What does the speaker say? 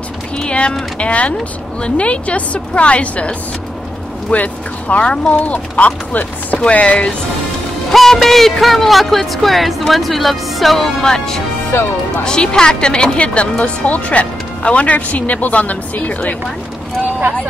p.m. and Lene just surprised us with caramel auklet squares. Homemade caramel auklet squares, the ones we love so much. So much. She packed them and hid them this whole trip. I wonder if she nibbled on them secretly.